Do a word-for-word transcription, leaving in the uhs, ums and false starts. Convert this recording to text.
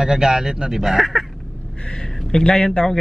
Nagagalit na, di ba? May client ako.